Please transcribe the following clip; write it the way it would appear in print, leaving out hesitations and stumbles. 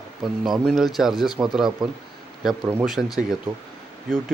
पण nominal charges मात्र आपण या प्रमोशनचे घेतो. यूट्यूब.